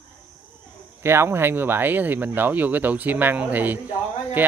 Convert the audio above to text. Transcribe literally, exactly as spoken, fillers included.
Cái ống hai mươi bảy thì mình đổ vô cái trụ xi măng thì cái.